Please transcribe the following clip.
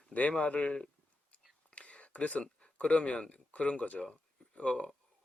내 말을 그래서 그러면 그런 거죠.